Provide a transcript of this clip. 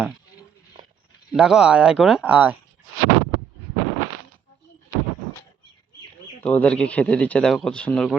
ডাকো, আয় আয় করে আয়। তো ওদেরকে খেতে দিচ্ছে, দেখো কত সুন্দর করে।